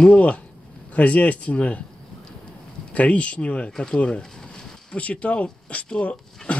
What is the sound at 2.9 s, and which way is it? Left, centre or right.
Speech, left.